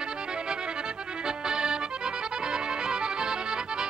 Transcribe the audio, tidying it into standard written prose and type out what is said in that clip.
(no speech)